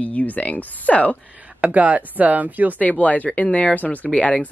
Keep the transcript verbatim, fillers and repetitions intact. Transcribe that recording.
Using. So I've got some fuel stabilizer in there, so I'm just gonna be adding some.